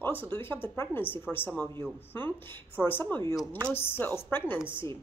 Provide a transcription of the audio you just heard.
Also, do we have the pregnancy for some of you? For some of you, news of pregnancy.